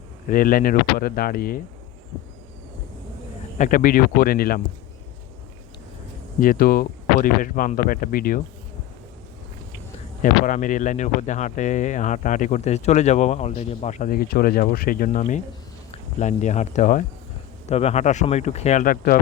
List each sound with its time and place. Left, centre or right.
0.3 s speech: left
3.6 s speech: left
6.4 s speech: left
10.2 s speech: left